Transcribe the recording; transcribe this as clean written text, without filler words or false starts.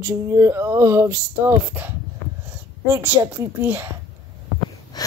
Junior. Oh, I'm stuffed. Thanks, Chef Pee Pee.